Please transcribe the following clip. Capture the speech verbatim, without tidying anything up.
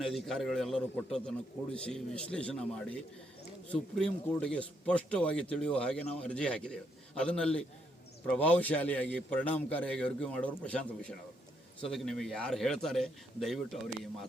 ಅಧಿಕಾರಿಗಳೆಲ್ಲರೂ ಕೊಟ್ಟದನ್ನು ಕೂಡಿಸಿ ವಿಶ್ಲೇಷಣೆ ಮಾಡಿ ಸುಪ್ರೀಂ ಕೋರ್ಟ್ಗೆ ಸ್ಪಷ್ಟವಾಗಿ ತಿಳಿಯುವ ಹಾಗೆ ನಾವು ಅರ್ಜಿ ಹಾಕಿದ್ದೇವೆ. ಅದನ್ನಲ್ಲಿ ಪ್ರಭಾವಶಾಲಿಯಾಗಿ ಪರಿಣಾಮಕಾರಿಯಾಗಿ ಅರ್ಗ್ಯೂ ಮಾಡೋರು ಪ್ರಶಾಂತ್ ಭೂಷಣ್ ಅವರು. ಸೊ ಅದಕ್ಕೆ ನಿಮಗೆ ಯಾರು ಹೇಳ್ತಾರೆ, ದಯವಿಟ್ಟು ಅವರಿಗೆ ಮಾತು.